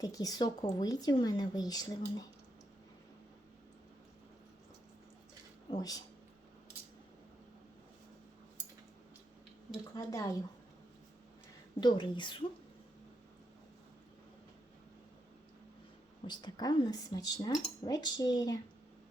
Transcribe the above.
Такі соковиті у мене вийшли вони. Ось. Викладаю до рису. Ось така у нас смачна вечеря.